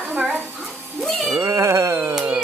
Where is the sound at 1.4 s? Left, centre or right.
Right.